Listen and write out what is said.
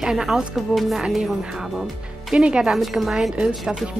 Eine ausgewogene Ernährung habe. Weniger damit gemeint ist, dass ich